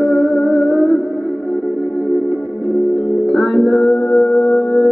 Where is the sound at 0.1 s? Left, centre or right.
Centre.